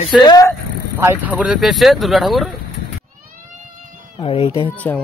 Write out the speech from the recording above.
এসে ভাই ঠাকুর দেখতে এসে দুর্গা ঠাকুর। আর এইটা হচ্ছে।